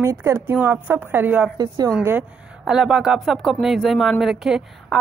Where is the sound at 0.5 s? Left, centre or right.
Right.